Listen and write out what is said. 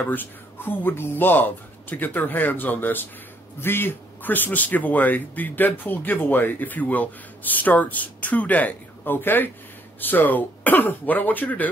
Who would love to get their hands on this, the Christmas giveaway, the Deadpool giveaway, if you will, starts today, okay? So, what I want you to do